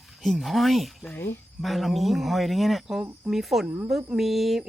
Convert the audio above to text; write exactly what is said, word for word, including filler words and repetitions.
หิ่งห้อย ไหน บ้านเรามีหิ่งห้อยด้วยไงเนี่ย พอมีฝนปุ๊บมี